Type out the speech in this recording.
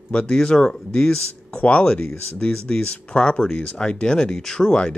But these are these qualities, these properties, identity, true identity.